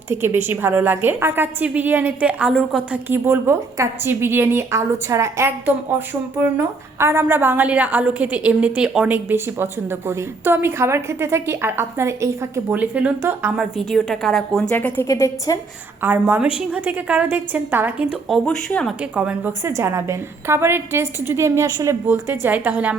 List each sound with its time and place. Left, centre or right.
0.1 s a woman's voice: right; by 3.0 s centre
3.1 s a woman's voice: right; by 9.0 s centre
9.3 s a woman's voice: right
12.7 s a woman's voice: centre
14.0 s a woman's voice: centre
14.8 s a woman's voice: left
15.0 s a woman's voice: left
16.0 s a woman's voice: right
18.0 s a woman's voice: centre
18.4 s speech: centre
19.1 s a woman's voice: centre
19.6 s a woman's voice: right